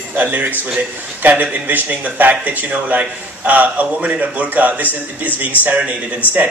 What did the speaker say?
Lyrics with it, kind of envisioning the fact that, you know, like a woman in a burqa, this is being serenaded instead.